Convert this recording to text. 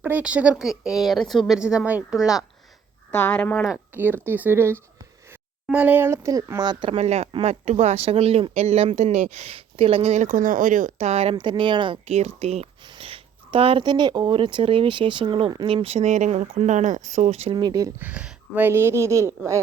പ്രേക്ഷകർക്ക് ഏറെ സുപരിചിതമായിട്ടുള്ള താരമാണ് കീർത്തി സുരേഷ്. മലയാളത്തിൽ മാത്രമല്ല മറ്റു ഭാഷകളിലും എല്ലാം തന്നെ തിളങ്ങി നിൽക്കുന്ന ഒരു താരം തന്നെയാണ് കീർത്തി. താരത്തിന്റെ ഓരോ ചെറിയ വിശേഷങ്ങളും നിമിഷ നേരങ്ങൾ കൊണ്ടാണ് സോഷ്യൽ മീഡിയയിൽ വലിയ രീതിയിൽ.